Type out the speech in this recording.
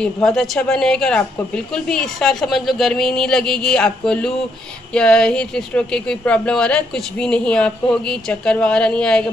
ये बहुत अच्छा बनेगा और आपको बिल्कुल भी इस साल समझ लो गर्मी नहीं लगेगी, आपको लू या हीट स्ट्रोक की कोई प्रॉब्लम वगैरह कुछ भी नहीं आपको होगी, चक्कर वगैरह नहीं आएगा।